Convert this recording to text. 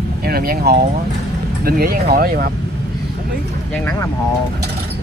Em làm giang hồ á. Định nghĩa giang hồ là gì mập? Không biết. Giang nắng làm hồ.